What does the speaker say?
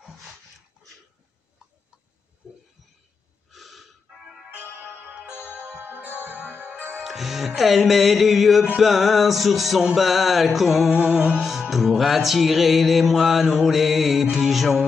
Elle met du vieux pain sur son balcon pour attirer les moineaux, les pigeons.